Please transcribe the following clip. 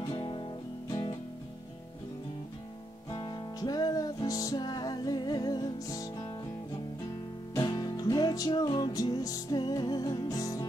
Drown out the silence. Create your own distance.